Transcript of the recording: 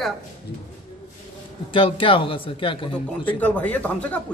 कल क्या होगा सर, क्या कहेंगे? तो काउंटिंग कल भाई है तो हमसे क्या?